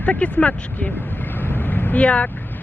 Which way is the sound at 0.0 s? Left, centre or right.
Left.